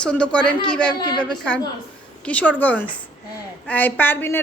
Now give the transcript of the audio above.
পছন্দ করেন, কিভাবে কিভাবে খান? কিশোরগঞ্জ। এই পারভিনের।